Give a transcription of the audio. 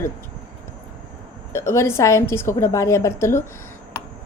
ఎవరి సాయం తీసుకోకుండా భార్యాభర్తలు.